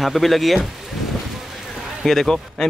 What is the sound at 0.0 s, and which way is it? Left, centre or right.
Speech, centre.